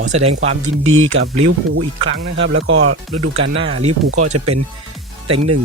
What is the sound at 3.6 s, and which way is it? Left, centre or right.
Speech, centre.